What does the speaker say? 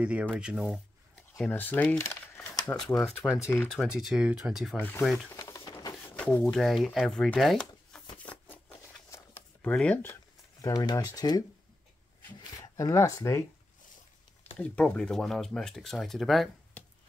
The original inner sleeve. That's worth 20, 22, 25 quid all day, every day. Brilliant. Very nice too. And lastly, is probably the one I was most excited about.